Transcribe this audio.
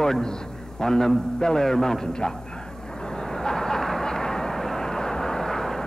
On the Bel Air mountaintop.